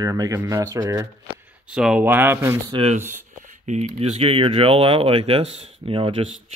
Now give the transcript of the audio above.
Here, making a mess right here. So what happens is you just get your gel out like this, just